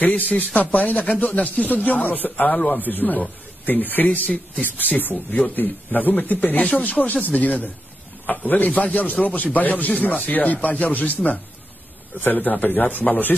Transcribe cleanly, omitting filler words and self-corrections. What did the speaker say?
Χρήσης. Θα πάει να ασκήσει το δικαίωμά του. Άλλο αμφισβητώ. Ναι. Την χρήση της ψήφου. Διότι να δούμε τι περιέχει. Μα σε όλες τις χώρες έτσι δεν γίνεται. Υπάρχει άλλος τρόπος, υπάρχει άλλο σύστημα. Υπάρχει άλλο σύστημα. Θέλετε να περιγράψουμε άλλο σύστημα;